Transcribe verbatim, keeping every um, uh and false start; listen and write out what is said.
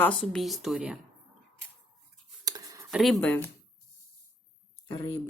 Собі історія. Риби. Риби.